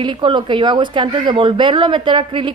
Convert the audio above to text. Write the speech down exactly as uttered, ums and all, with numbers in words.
Lo que yo hago es que antes de volverlo a meter acrílico,